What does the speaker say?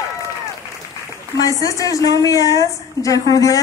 My sisters know me as Jehudiel.